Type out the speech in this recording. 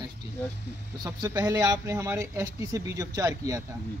तो सबसे पहले आपने हमारे ST से बीज उपचार किया था।